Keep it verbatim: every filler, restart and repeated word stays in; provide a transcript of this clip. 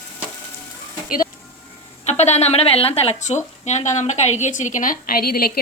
ഇത് അപ്പോൾ ദാ നമ്മുടെ വെള്ളം തിളച്ചു. ഞാൻ ദാ നമ്മുടെ കഴുകി വെച്ചിരിക്കുന്ന അരി ഇതിലേക്ക്.